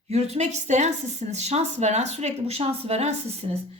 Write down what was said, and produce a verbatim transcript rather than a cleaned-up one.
Yürütmek isteyen sizsiniz. Şans veren, sürekli bu şansı veren sizsiniz.